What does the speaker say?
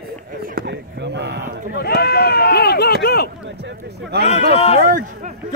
Come on. Go, go, go! Go, Serge!